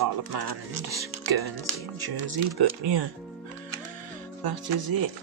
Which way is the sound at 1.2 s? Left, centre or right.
Right.